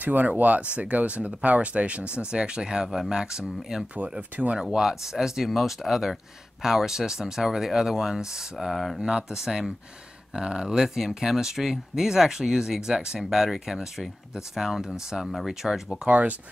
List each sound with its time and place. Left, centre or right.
0.0 s speech: right
0.4 s speech: right
2.3 s speech: right
4.2 s speech: right
4.7 s speech: centre
8.5 s speech: centre
9.0 s speech: centre
16.1 s speech: right